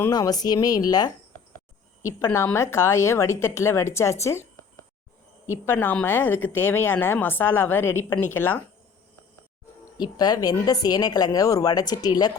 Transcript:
அவசியமே இல்லை. இப்போ நாம் காயை வடித்தட்டில் வடித்தாச்சு. இப்போ நாம் அதுக்கு தேவையான மசாலாவை ரெடி பண்ணிக்கலாம். இப்போ வெந்த சேனைக்கிழங்க ஒரு வடைச்சட்டியில்.